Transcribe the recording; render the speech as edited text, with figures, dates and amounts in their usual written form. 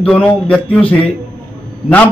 दोनों व्यक्तियों से नाम।